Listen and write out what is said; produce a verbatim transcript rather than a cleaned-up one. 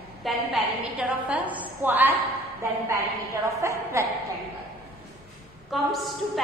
Then perimeter of a square, then perimeter of a rectangle. Comes to